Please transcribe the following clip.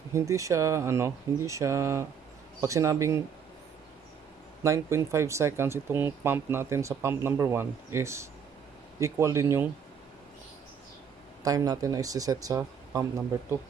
Hindi siya, pag sinabing 9.5 seconds itong pump natin sa pump number 1 is equal din yung time natin na isi-set sa pump number 2.